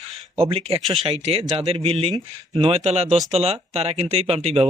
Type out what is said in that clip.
Oblique 160-এ। যাদের building 9তলা 10তলা তারা কিন্তু এই পাম্পটি ব্যবহার।